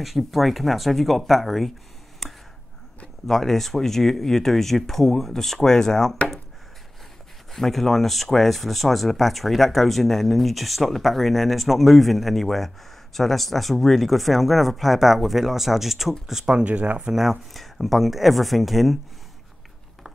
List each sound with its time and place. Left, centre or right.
0.0 s speech: centre
2.2 s a sound: centre
3.3 s speech: centre
7.5 s speech: centre
16.6 s speech: right
17.1 s speech: centre